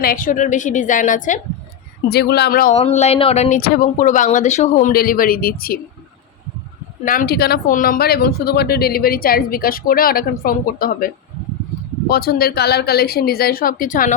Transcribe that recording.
100টার বেশি ডিজাইন আছে, যেগুলো আমরা অনলাইনে অর্ডার নিচ্ছি এবং পুরো বাংলাদেশে হোম ডেলিভারি দিচ্ছি। নাম, ঠিকানা, ফোন নাম্বার এবং শুধুমাত্র ডেলিভারি চার্জ বিকাশ করে অর্ডার কনফার্ম করতে হবে। পছন্দের colour, collection, design সব কিছু আনা।